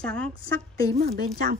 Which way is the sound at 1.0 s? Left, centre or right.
Right.